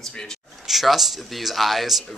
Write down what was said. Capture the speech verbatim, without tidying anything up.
Speech. Trust these eyes.